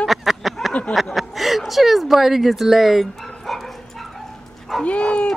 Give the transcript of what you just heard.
She was biting his leg. Yay!